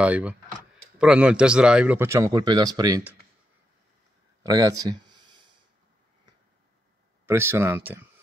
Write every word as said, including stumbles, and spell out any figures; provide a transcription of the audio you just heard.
Drive. Però noi il test drive lo facciamo col pedal sprint. Ragazzi, impressionante.